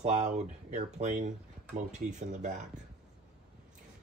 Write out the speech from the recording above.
Cloud airplane motif in the back.